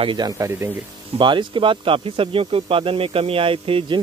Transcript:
आगे जानकारी देंगे। बारिश के बाद काफ़ी सब्जियों के उत्पादन में कमी आई थी। जिन